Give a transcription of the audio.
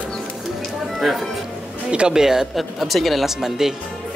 Perfect. Ikaw, Bea, absent ka na lang sa Monday.